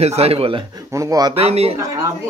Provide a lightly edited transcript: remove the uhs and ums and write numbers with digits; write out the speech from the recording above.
सही बोला, उनको आता ही नहीं है।